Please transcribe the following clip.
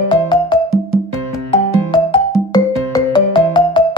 (no speech)